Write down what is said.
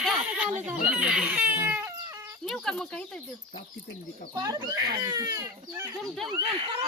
झालं झालं. नेऊ का मग काही देऊ? दम दम दम.